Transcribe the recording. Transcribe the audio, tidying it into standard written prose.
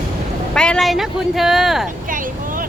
ไปอะไรนะคุณเธอ ไก่โพด